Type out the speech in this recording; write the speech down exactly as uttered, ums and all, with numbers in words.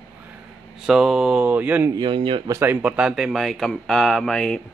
So, yun, yun, yun basta importante may uh, may.